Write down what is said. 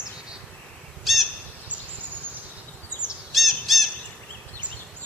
(no speech)